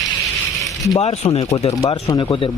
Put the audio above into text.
1271, 1271.